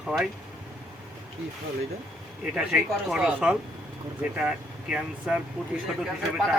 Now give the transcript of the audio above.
খাওয়াই। কি ফল এটা? এটা সেই করসল, যেটা ক্যান্সার প্রতিষেধক হিসেবে কাজ।